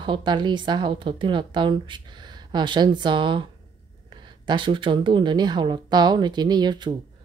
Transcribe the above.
Hậu ta li xã hậu thổ tư là tao sân gió ta số trồng tu nữa nè hậu là tao nữa chỉ nè yếu chủ.